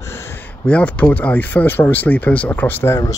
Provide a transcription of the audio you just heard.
We have put a first row of sleepers across there as